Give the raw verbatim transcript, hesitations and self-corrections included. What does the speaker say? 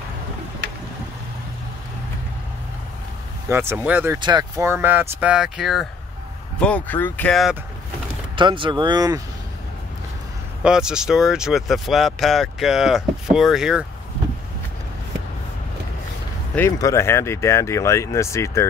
Got some WeatherTech floor mats back here. Full crew cab, tons of room. Lots of storage with the flat pack uh, floor here. They even put a handy dandy light in the seat there.